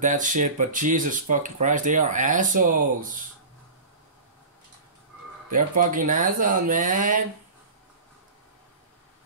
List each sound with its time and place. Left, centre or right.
0.0 s speech: right
5.5 s speech: right